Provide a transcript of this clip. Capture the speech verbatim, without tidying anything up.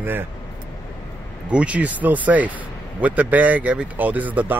There. Gucci is still safe with the bag. Every oh, this is the Don.